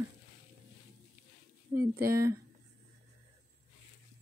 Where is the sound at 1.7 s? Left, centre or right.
Centre.